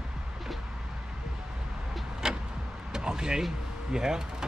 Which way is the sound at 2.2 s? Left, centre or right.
Centre.